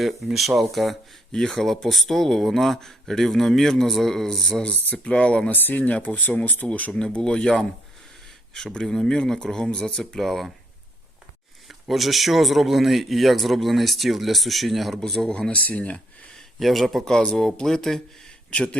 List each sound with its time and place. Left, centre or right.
0.3 s a man's voice: centre
4.7 s speech: left
5.1 s speech: centre
5.5 s speech: left
6.9 s speech: centre
8.5 s speech: centre
11.7 s a man's voice: centre
15.3 s speech: centre
15.5 s speech: left
16.6 s a man's voice: centre
17.1 s speech: centre
18.5 s speech: centre